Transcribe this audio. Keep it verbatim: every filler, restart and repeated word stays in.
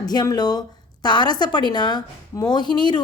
మధ్యంలో తారసపడిన మోహిని.